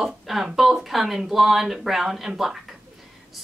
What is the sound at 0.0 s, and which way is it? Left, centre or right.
Speech, centre.